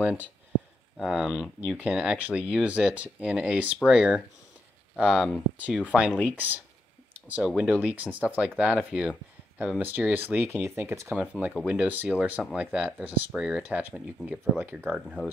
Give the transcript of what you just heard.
You can actually use it in a sprayer to find leaks. So window leaks and stuff like that. If you have a mysterious leak and you think it's coming from like a window seal or something like that, there's a sprayer attachment you can get for like your garden hose.